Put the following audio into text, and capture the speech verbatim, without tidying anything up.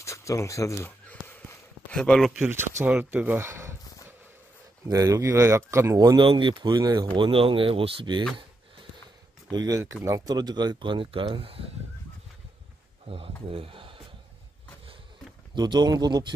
측정해야 되죠. 해발 높이를 측정할 때가, 네, 여기가 약간 원형이 보이네요. 원형의 모습이 여기가 이렇게 낭떠러지가 있고 하니까, 아, 네. 요 정도 높이.